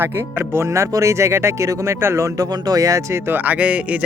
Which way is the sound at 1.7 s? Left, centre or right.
Right.